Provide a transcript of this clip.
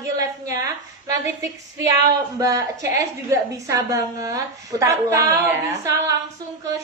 Live-nya. Nanti fix via Mbak CS juga bisa banget. Putar ulang ya. Bisa langsung ke.